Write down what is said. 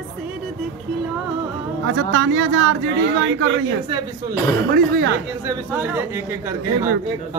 शेर देखिलो। अच्छा, Tania Jha RJD join कर रही है। इनसे भी सुन लीजिए। मनीष भैया। एक इनसे भी सुन लीजिए, एक एक करके।